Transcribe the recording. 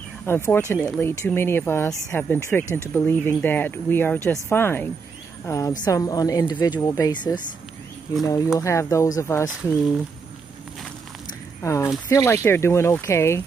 Unfortunately, too many of us have been tricked into believing that we are just fine. Some on an individual basis. You know, you'll have those of us who feel like they're doing okay.